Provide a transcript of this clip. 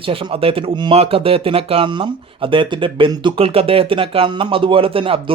ശേഷം അദ്ദേഹത്തിന്റെ ഉമ്മാക്ക് അദ്ദേഹത്തിനെ കാണണം, അദ്ദേഹത്തിന്റെ ബന്ധുക്കൾക്ക് അദ്ദേഹത്തിനെ കാണണം. അതുപോലെ തന്നെ അബ്ദുൾ